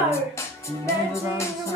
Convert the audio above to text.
You know that I'm